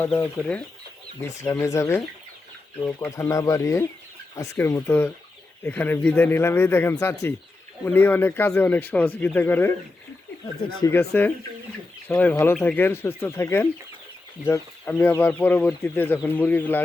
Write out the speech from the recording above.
দাওয়া করে বিশ্রামে যাবে। তো কথা না বাড়িয়ে আজকের মতো এখানে বিদায় নিলাম। এই দেখেন চাচি, উনি অনেক কাজে অনেক সহযোগিতা করে। আচ্ছা ঠিক আছে, সবাই ভালো থাকেন, সুস্থ থাকেন। আমি আবার পরবর্তীতে যখন মুরগিগুলো।